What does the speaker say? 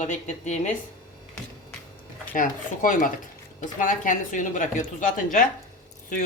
Beklettiğimiz, yani su koymadık. Ispanak kendi suyunu bırakıyor. Tuz atınca suyu.